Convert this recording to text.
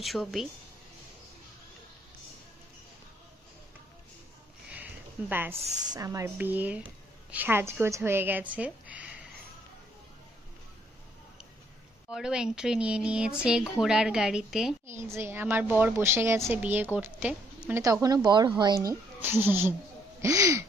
ছবি। ব্যাস, আমার বিয়ের সাজগোজ হয়ে গেছে। বড় এন্ট্রি নিয়ে নিয়েছে ঘোড়ার গাড়িতে। এই যে আমার বর বসে গেছে বিয়ে করতে, মানে তখনও বর হয়নি।